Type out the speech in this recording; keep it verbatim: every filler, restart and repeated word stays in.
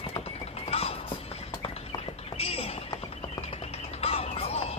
Out. In. Out. Come on.